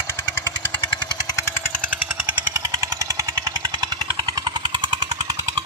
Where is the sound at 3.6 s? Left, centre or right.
Right.